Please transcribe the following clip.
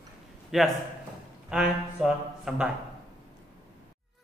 Yes, I saw sampai.